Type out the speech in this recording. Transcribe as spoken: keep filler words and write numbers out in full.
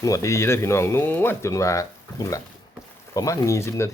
นวดดีๆเลยพี่น้องนวดจนว่าพุ่นละ ประมาณยี่สิบนาที